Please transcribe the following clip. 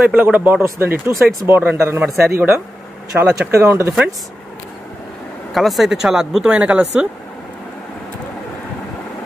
వైపులా కూడా బార్డర్ వస్తుందండి. Two sides border అంటారు అనమాట. శారీ కూడా చాలా చక్కగా ఉంటుంది ఫ్రెండ్స్. కలర్స్ అయితే చాలా అద్భుతమైన కలర్స్.